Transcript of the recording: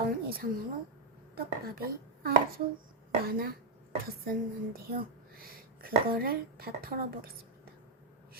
이상으로 떡밥이 아주 많아졌었는데요. 그거를 다 털어보겠습니다.